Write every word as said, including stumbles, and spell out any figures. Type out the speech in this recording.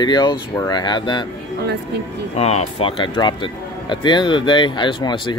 Videos where I had that. Con las Pinky. Oh, fuck, I dropped it. At the end of the day, I just want to see her.